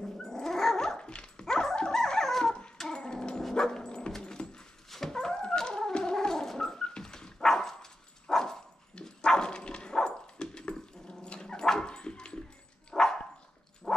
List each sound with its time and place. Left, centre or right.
0.2 s dog: centre
1.0 s dog: left
1.4 s dog: centre
2.8 s a sound: centre
3.4 s dog: centre
13.9 s a sound: centre